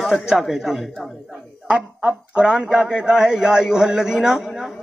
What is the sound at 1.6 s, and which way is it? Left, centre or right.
A man's voice, right.